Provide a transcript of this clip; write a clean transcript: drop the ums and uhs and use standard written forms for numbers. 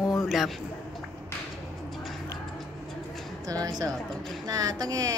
Ulap. Ito na isa. Tongit na. Tongit.